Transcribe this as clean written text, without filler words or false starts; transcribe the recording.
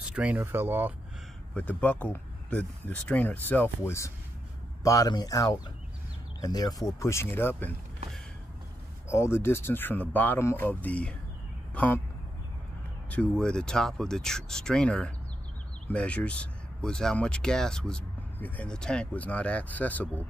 Strainer fell off, but the buckle, the strainer itself was bottoming out and therefore pushing it up, and all the distance from the bottom of the pump to where the top of the strainer measures was how much gas was in the tank was not accessible.